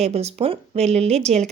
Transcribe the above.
Table spoon వెల్లుల్లి, జీలకర్ర.